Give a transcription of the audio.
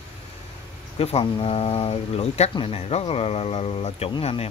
Cái phần lưỡi cắt này này rất là chuẩn nha anh em.